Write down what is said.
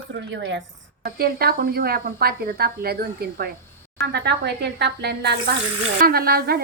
पसरून घेऊया असंच. तेल टाकून घेऊया आपण. पातेलं तापलाय 2-3 पळ्या. कांदा टाकूया. तेल तापलाय आणि लाल भाजून घेऊया. कांदा लाल झाला.